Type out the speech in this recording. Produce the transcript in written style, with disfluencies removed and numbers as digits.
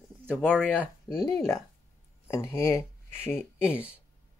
The Warrior Leela. And here she is.